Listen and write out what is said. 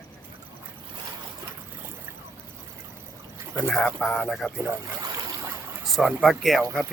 เพิ่นหาปลานะครับ พี่น้องครับ สอนปลาแก้วครับ